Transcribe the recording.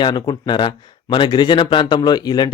అనుకుంటున్నారా? మన గిరిజన ప్రాంతంలో ఇలాంటి